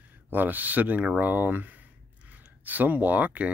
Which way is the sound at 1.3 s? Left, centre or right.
Right.